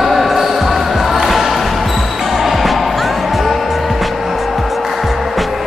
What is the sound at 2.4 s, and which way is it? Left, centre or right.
Basketball bounce, centre.